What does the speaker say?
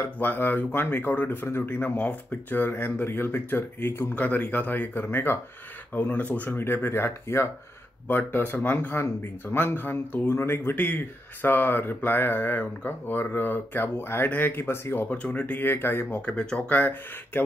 You can't make out the difference between a morphed picture and the real picture. एक उनका तरीका था ये करने का, उन्होंने सोशल मीडिया पे रिएक्ट किया, but Salman Khan being Salman Khan, तो उन्होंने एक विटी सा रिप्लाई आया है उनका। और क्या वो ऐड है कि बस ये अपॉर्चुनिटी है, क्या ये मौके पे चौका है, क्या?